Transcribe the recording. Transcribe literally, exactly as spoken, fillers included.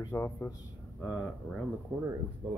Office uh, around the corner and to the left.